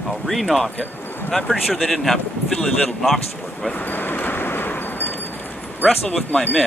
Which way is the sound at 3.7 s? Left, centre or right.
Left.